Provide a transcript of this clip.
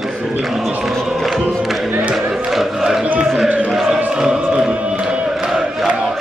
So.